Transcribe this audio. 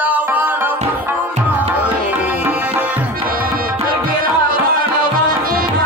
واړه.